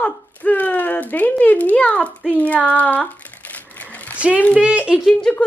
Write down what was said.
Attı. Demir, niye attın ya? Şimdi ikinci.